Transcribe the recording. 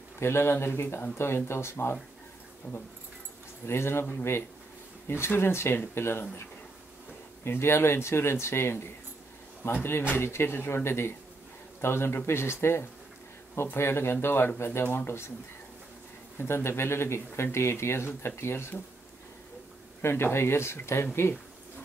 పిల్లలందరికీ అంతో ఎంతో స్మాల్ రీజనబుల్ వే ఇన్సూరెన్స్ చేయండి. పిల్లలందరికీ ఇండియాలో ఇన్సూరెన్స్ చేయండి. మంత్లీ మీరు ఇచ్చేటటువంటిది 1000 రూపీస్ ఇస్తే 30 ఏళ్ళకి ఎంతో వాడు పెద్ద అమౌంట్ వస్తుంది. ఇంతంత పిల్లలకి 28 years, 30 years, 25 years టైంకి.